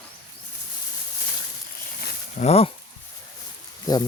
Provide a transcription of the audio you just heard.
เอา แต้ม